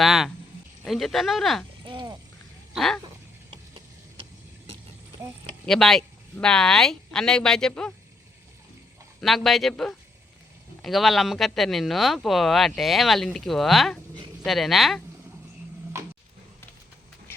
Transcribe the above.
ఏం చేస్తున్నావురా? ఇక బాయ్ బాయ్. అన్నయ్యకి బాయ్ చెప్పు, నాకు బాయ్ చెప్పు. ఇక వాళ్ళ అమ్మకత్తారు నిన్ను, పో అటే వాళ్ళ ఇంటికి పో, సరేనా?